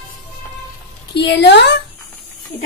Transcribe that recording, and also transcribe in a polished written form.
কি এলো? এটা?